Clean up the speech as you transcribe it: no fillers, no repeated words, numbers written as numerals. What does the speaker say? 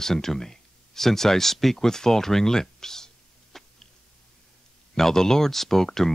Listen to me, since I speak with faltering lips. Now the Lord spoke to